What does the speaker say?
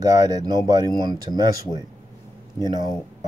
Guy that nobody wanted to mess with, you know.